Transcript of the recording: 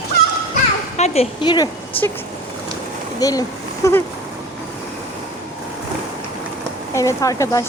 Hadi yürü, çık. Gidelim. Evet arkadaşlar.